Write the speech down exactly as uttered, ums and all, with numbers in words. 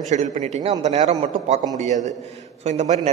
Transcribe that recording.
Schedule பண்ணிட்டீங்கன்னா அந்த நேரம் மட்டும் பார்க்க முடியாது. ஸோ இந்த மாதிரி.